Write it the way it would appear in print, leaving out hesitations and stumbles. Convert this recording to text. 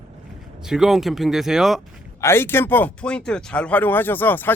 즐거운 캠핑 되세요. 아이캠퍼 포인트 잘 활용하셔서.